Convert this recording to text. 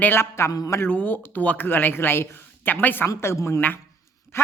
ได้รับกรรมมันรู้ตัวคืออะไรคืออะไร จะไม่ซ้ำเติมมึงนะ